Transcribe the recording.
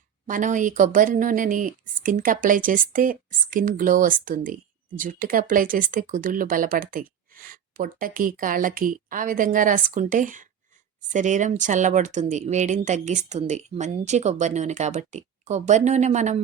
మనం ఈ కొబ్బరి నూనెని స్కిన్కి అప్లై చేస్తే స్కిన్ గ్లో వస్తుంది. జుట్టుకి అప్లై చేస్తే కుదుళ్ళు బలపడతాయి. పొట్టకి, కాళ్ళకి ఆ విధంగా రాసుకుంటే శరీరం చల్లబడుతుంది, వేడిని తగ్గిస్తుంది. మంచి కొబ్బరి నూనె కాబట్టి. కొబ్బరి నూనె మనం.